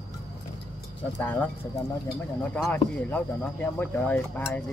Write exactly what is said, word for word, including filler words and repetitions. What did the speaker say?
Nó tà lắm, cho nó mới cho nó cho chỉ lâu cho nó cái mới trời bài.